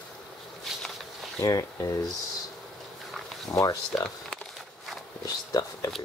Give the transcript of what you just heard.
Here is more stuff. There's stuff everywhere.